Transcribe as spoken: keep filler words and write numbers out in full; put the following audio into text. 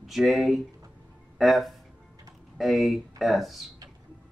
J F A S.